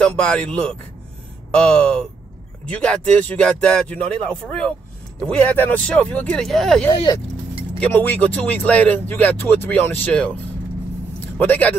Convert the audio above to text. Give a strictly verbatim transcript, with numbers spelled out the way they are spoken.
Somebody, look, uh, you got this, you got that. You know, they like, oh, for real? If we had that on the shelf, you'll get it. Yeah, yeah, yeah. Give them a week or two weeks later, you got two or three on the shelf. But they got this.